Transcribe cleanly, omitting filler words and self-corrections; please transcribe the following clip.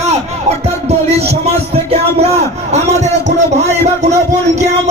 অর্থাৎ দলিত সমাজ থেকে আমরা আমাদের কোনো ভাই বা কোনো বোনকে আমরা।